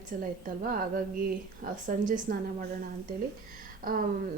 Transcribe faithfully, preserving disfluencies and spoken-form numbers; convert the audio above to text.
ಎಲ್ಲ ಇತ್ತಲ್ವ, ಹಾಗಾಗಿ ಸಂಜೆ ಸ್ನಾನ ಮಾಡೋಣ ಅಂತೇಳಿ.